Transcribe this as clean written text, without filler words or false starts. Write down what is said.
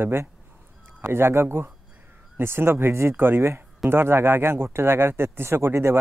ଦେବେ। ଏ ଜାଗାକୁ ନିଶ୍ଚିନ୍ତ ଭିଜିଟ୍ କରିବେ। ସୁନ୍ଦର ଜାଗା ଆଜ୍ଞା। ଗୋଟେ ଜାଗାରେ 33 କୋଟି ଦେବା।